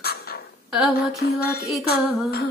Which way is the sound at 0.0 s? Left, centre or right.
Left.